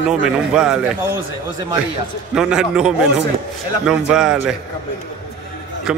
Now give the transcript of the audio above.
Nome, non vale. Si chiama Ose Maria. Non ha nome, non vale.